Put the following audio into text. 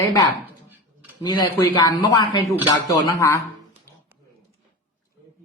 ได้แบบ มีอะไรคุยกันเมื่อวานใครถูกดาวโจรบ้างคะ